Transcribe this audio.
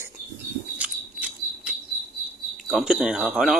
Còn chích này họ hỏi nói.